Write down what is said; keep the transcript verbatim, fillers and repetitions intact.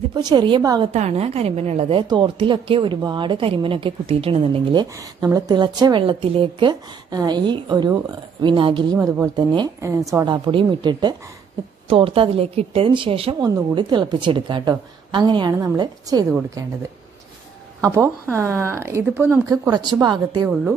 ഇതിപ്പോൾ ചെറിയ ഭാഗത്താണ് കരിമ്പനുള്ളത്. തോർത്തിലൊക്കെ ഒരുപാട് കരിമ്പനൊക്കെ കുത്തിയിട്ടുണ്ടെന്നുണ്ടെങ്കിൽ നമ്മൾ തിളച്ച വെള്ളത്തിലേക്ക് ഈ ഒരു വിനാഗിരിയും അതുപോലെ തന്നെ സോഡാപ്പൊടിയും ഇട്ടിട്ട് തോർത്ത് അതിലേക്ക് ഇട്ടതിന് ശേഷം ഒന്നുകൂടി തിളപ്പിച്ചെടുക്കുക കേട്ടോ. അങ്ങനെയാണ് നമ്മൾ ചെയ്ത് കൊടുക്കേണ്ടത്. അപ്പോൾ ഇതിപ്പോൾ നമുക്ക് കുറച്ച് ഭാഗത്തേ ഉള്ളൂ.